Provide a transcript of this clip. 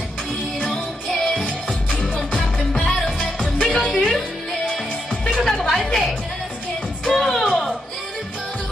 We don't care. Keep on popping bottles like we're 스쿼트. millionaires. 스쿼트하고 만세. Just getting 후. Living for the